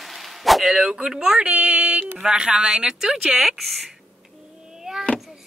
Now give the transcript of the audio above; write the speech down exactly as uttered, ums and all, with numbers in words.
Hello, good morning. Waar gaan wij naartoe, Jax?